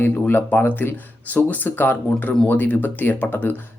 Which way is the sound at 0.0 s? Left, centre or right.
Left.